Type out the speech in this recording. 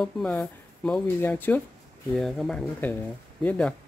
Mẫu video trước thì các bạn có thể biết được.